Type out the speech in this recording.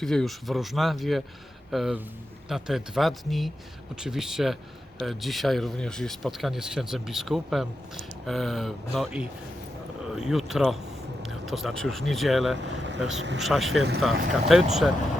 Już w Rożnawie na te 2 dni. Oczywiście dzisiaj również jest spotkanie z księdzem biskupem. No i jutro, to znaczy już w niedzielę, msza święta w katedrze.